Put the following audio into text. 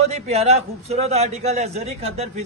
बहुत ही प्यारा खूबसूरत आर्टिकल है, जरी खद्दर।